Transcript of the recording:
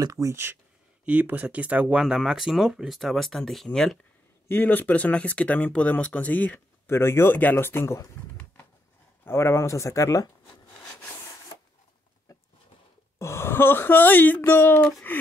Witch. Y pues aquí está Wanda Maximoff, está bastante genial. Y los personajes que también podemos conseguir, pero yo ya los tengo. Ahora vamos a sacarla. ¡Ay, no!